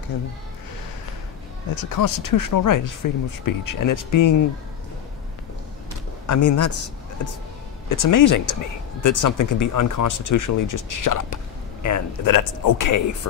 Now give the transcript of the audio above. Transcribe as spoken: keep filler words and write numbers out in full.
And it's a constitutional right, it's freedom of speech. And it's being, I mean, that's, it's, it's amazing to me that something can be unconstitutionally just shut up and that it's okay for